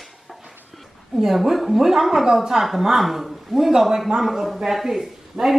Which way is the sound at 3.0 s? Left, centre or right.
Centre.